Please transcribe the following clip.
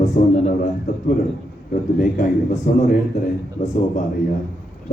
ಬಸವಣ್ಣನವರ ತತ್ವಗಳು ಇವತ್ತು ಬೇಕಾಗಿದೆ. ಬಸವಣ್ಣವ್ರು ಹೇಳ್ತಾರೆ, ಬಸವ ಬಾರಯ್ಯ.